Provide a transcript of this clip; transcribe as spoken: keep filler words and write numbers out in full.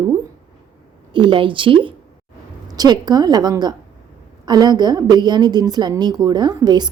ఇలైచి, చెక్క, లవంగ, అలాగా బిర్యానీ దినుసులు అన్నీ కూడా వేసు.